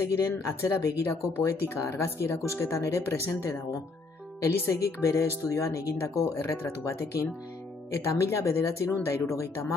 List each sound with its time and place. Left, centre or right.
0.0 s speech: left
4.7 s speech: left